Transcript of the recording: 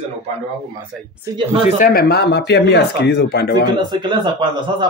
Na upande wangu Masai. Usiseme mama, pia mimi asikilize upande wangu. Sikiliza kwanza. Sasa.